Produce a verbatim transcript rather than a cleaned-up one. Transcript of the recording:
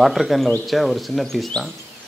Water கேனில் வச்ச ஒரு சின்ன பீஸ் தான்.